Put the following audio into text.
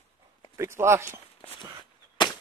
Big splash.